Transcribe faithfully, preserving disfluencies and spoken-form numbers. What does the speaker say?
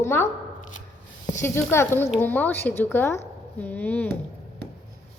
ঘুমাও শিজুকা, তুমি ঘুমাও শিজুকা। হুম।